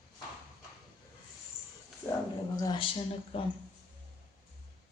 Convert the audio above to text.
चालू आहे बघा अशानं काम.